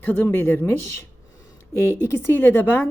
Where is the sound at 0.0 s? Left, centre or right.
Left.